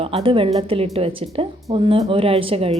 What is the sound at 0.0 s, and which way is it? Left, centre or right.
Speech, centre.